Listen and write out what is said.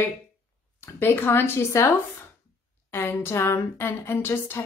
be kind to yourself and just